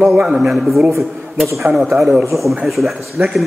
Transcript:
أعلم يعني بظروفه، الله سبحانه وتعالى يرزقه من حيث لا يحتسب. لكن.